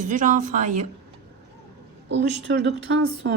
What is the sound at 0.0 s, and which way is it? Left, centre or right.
Speech, right.